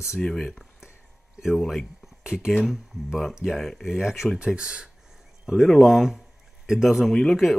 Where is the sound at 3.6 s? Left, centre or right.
Centre.